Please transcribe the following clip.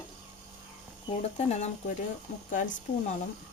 കൂടെ തന്നെ നമുക്കൊരു 3/4 സ്പൂണോളം.